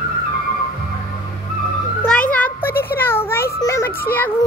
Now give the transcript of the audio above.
Guys आपको दिख रहा होगा इसमें मछलियाँ।